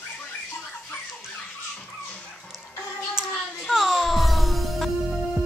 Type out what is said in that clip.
Oh.